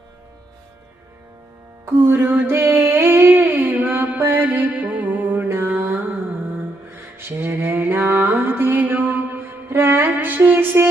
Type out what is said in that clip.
ಗುರುದೇವ ಪರಿಪೂರ್ಣ ಶರಣಾದೆನು ರಕ್ಷಿಸಿ.